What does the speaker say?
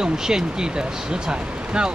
用现地的食材。那。